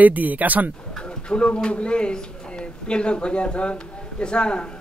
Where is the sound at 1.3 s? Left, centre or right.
Left.